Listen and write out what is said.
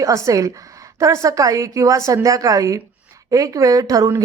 असेल तर सकाळी किंवा संध्याकाळी एक वेळ ठरवून.